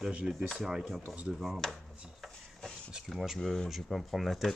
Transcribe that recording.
Là, je les dessert avec un torse de vin. Bah, vas-y. Parce que moi, je vais pas me prendre la tête.